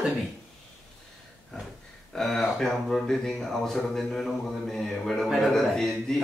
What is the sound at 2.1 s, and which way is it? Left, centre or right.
Speech, centre.